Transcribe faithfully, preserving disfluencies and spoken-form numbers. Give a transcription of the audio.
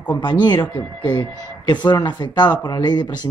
Compañeros que, que, que fueron afectados por la ley de prescindencia.